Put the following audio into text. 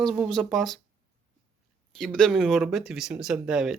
У нас був запас. І будемо його робити 89.